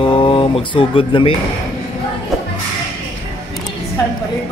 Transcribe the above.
So magsugod na mi.